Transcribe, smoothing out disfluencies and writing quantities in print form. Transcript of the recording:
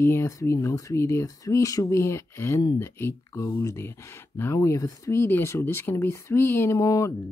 Here, 3, no 3 there, 3 should be here, and the 8 goes there. Now we have a 3 there, so this can be 3 anymore.